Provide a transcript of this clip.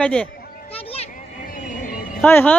કહી દે. હાય હાય.